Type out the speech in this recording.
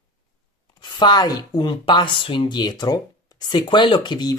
Fai un passo indietro se quello che vivi.